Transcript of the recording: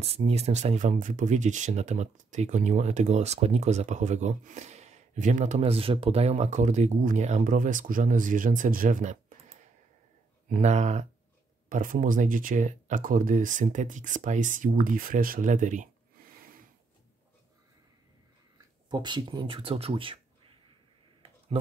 Nie jestem w stanie Wam wypowiedzieć się na temat tego składnika zapachowego. Wiem natomiast, że podają akordy głównie ambrowe, skórzane, zwierzęce, drzewne. Na Parfumo znajdziecie akordy Synthetic, Spicy, Woody, Fresh, Leathery. Po psiknięciu co czuć? No.